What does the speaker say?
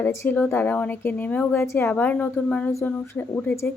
ছিল তারা অনেকে নেমেও গেছে, আবার নতুন মানুষজন উঠেছে।